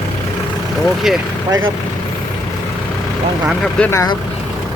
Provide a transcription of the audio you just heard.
โอเค ไปครับ วางฐานครับเดินหน้าครับ